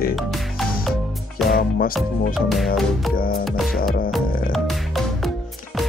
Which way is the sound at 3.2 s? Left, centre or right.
Left.